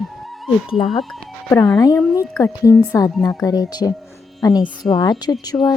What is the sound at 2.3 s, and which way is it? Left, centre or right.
A woman's voice, centre.